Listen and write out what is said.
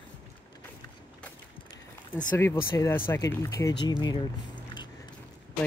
And some people say that's like an EKG meter.